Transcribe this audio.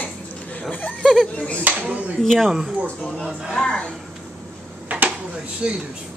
Yum. What I see, there's.